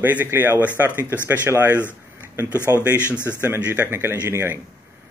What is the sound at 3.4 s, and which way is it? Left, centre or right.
A man's voice, right.